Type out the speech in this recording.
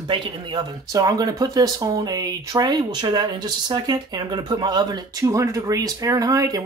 Bake it in the oven. So I'm going to put this on a tray. We'll show that in just a second. And I'm going to put my oven at 200 degrees Fahrenheit, and